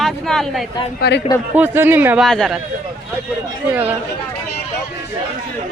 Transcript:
अजून आलं नाही तर आम्ही पार इकडं पोहोचलो निम्म्या बाजारात. हे बघा.